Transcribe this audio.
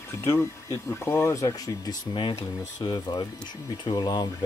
To do it, it requires actually dismantling the servo, but you shouldn't be too alarmed about.